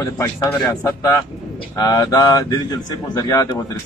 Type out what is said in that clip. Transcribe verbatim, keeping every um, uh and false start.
د پاکستان ریاست ته دا د دې جلسې په ذریعه د.